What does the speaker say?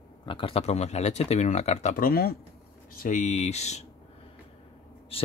La carta promo es la leche, te viene una carta promo, 6.